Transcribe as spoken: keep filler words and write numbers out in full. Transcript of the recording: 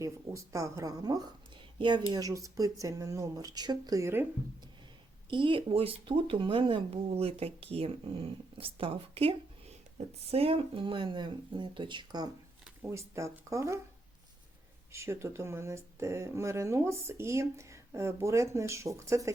У ста грамах. Я в'яжу спицями номер чотири. І ось тут у мене були такі вставки. Це у мене ниточка ось така. Що тут у мене? Меринос і буретний шовк. Це